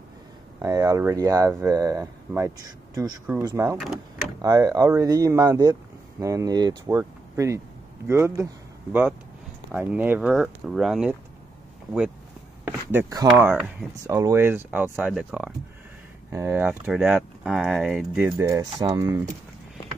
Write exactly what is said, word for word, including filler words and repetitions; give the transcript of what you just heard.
I already have uh, my two screws mount. I already mounted it and it worked pretty good, but I never run it with the car. It's always outside the car. Uh, after that, I did uh, some.